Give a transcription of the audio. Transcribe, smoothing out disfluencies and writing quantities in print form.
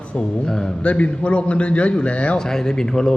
สูง เออ ได้บินทั่วโลกเงินเดือนเยอะอยู่แล้ว ใช่ได้บินทั่วโลก